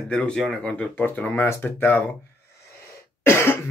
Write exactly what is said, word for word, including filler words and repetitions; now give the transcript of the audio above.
Delusione contro il Porto, non me l'aspettavo.